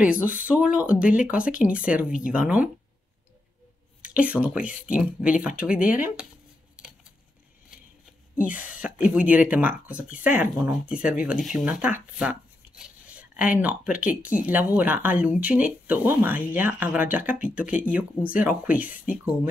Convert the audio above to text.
Preso solo delle cose che mi servivano e sono questi, ve li faccio vedere. E voi direte: ma cosa ti servono? Ti serviva di più una tazza? Eh no, perché chi lavora all'uncinetto o a maglia avrà già capito che io userò questi come